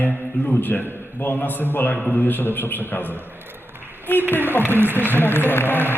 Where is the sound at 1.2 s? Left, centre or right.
Left.